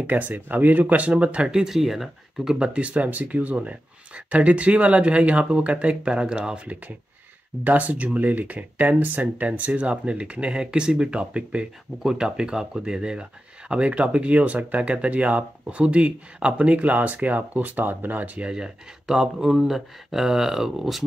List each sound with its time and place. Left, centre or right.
0.0 s speech: right; by 2.5 s centre
2.6 s speech: centre
18.5 s speech: centre